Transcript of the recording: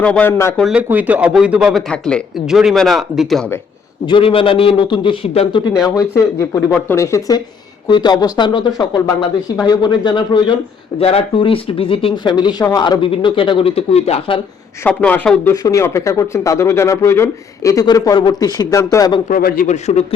নবায়ন না করলে কুয়েতে অবৈধভাবে থাকলে জরিমানা দিতে হবে। জরিমানা নিয়ে নতুন যে সিদ্ধান্তটি নেওয়া হয়েছে, যে পরিবর্তন এসেছে, কুয়েতে অবস্থানরত সকল বাংলাদেশি ভাই বোনের জানা প্রয়োজন। যারা tourist, visiting, family সহ আরো বিভিন্ন ক্যাটাগরিতে কুয়েতে আসার স্বপ্ন, আশা, উদ্দেশ্য নিয়ে অপেক্ষা করছেন, তাদেরও জানা প্রয়োজন। এতে করে পরবর্তী সিদ্ধান্ত এবং প্রবাস জীবন সুরক্ষিত।